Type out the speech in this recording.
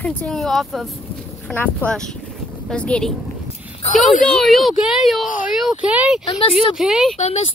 Continue off of FNAF Plush. Let's get it. Yo, yo, are you okay? Yo, are you okay? Are you okay? I messed.